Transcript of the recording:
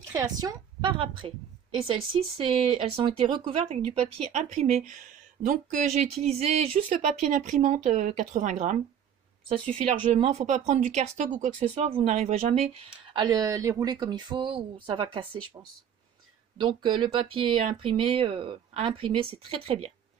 Création par après. Et celles-ci, elles ont été recouvertes avec du papier imprimé. Donc j'ai utilisé juste le papier d'imprimante 80 grammes. Ça suffit largement. Faut pas prendre du cardstock ou quoi que ce soit. Vous n'arriverez jamais à les rouler comme il faut ou ça va casser, je pense. Donc le papier imprimé, à imprimer, c'est très très bien.